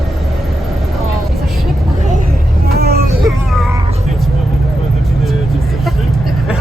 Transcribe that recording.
O, za szybko.